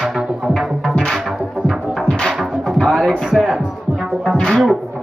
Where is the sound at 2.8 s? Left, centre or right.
Centre.